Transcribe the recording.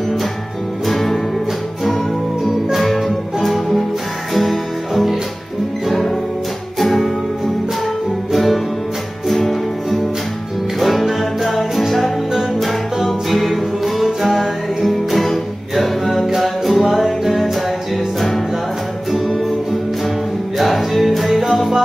โอเค คนหน้าตาอย่างฉันนั้นมันต้องจีบหัวใจ อยากมากันเอาไว้แน่ใจจะสั่นละดู อยากจะให้ดอกฟ้า